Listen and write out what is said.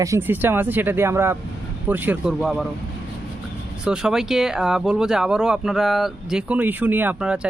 Gassing system আছে, সেটা দিয়ে আমরা পরিষ্কার করব আবারও। সো সবাইকে বলবো যে আবারও আপনারা যে কোনো ইস্যু নিয়ে আপনারা।